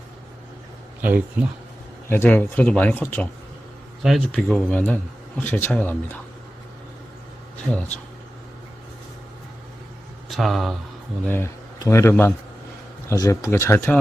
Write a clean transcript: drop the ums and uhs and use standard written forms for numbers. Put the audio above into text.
아, 여기 있구나. 애들 그래도 많이 컸죠. 사이즈 비교 보면은 확실히 차이가 납니다. 차이가 나죠. 자, 오늘 동헤르만 아주 예쁘게 잘 태어났.